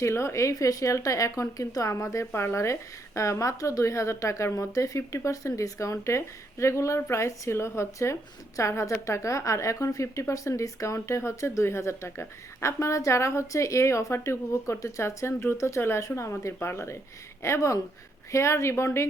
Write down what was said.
ছিল। এই ফেসিয়ালটা এখন কিন্তু আমাদের পার্লারে মাত্র 2000 টাকার মধ্যে 50% ডিসকাউন্টে। রেগুলার প্রাইস ছিল হচ্ছে 4000 টাকা, আর এখন 50% ডিসকাউন্টে হচ্ছে 2000 টাকা। আপনারা যারা হচ্ছে এই অফারটি উপভোগ করতে চাচ্ছেন, দ্রুত চলে আসুন আমাদের পার্লারে। এবং হেয়ার রিবন্ডিং।